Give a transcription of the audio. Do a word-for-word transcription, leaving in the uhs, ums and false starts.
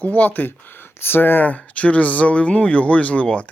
Це через заливну його і зливати.